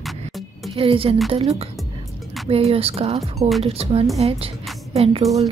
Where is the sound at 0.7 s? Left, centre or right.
Right.